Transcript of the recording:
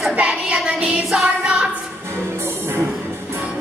Benny and the knees are not.